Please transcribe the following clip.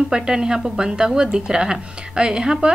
Pattern यहाँ पर बनता हुआ दिख रहा है। यहाँ पर।